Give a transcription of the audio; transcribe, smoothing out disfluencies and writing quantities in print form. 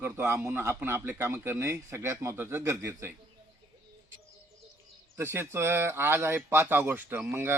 करतो. म्हणून आपण आपले काम करणे सगळ्यात महत्त्वाचं गरजेचं आहे. तसेच आज आहे 5 ऑगस्ट. मग.